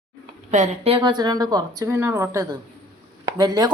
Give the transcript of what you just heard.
പെരട്ടിയൊക്കെ വെച്ചിട്ടുണ്ട്. കുറച്ച് മീനുള്ളോട്ടെ ഇത് വലിയ.